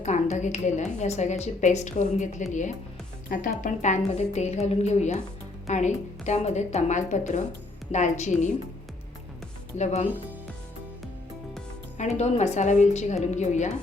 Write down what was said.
कांदा घेतलेला आहे. या सगळ्याची पेस्ट करून घेतलेली आहे. आता आपण पॅनमध्ये तेल घालून घेऊया आणि त्यामध्ये तमालपत्र, दालचिनी, लवंग आणि 2 मसाला वेलची घालून घेऊया.